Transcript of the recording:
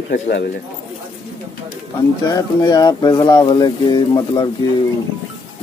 फैसला भेलै? पंचायत में इएह फैसला भेलै कि मतलब कि।